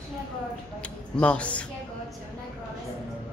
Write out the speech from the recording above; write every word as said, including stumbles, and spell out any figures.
Moss.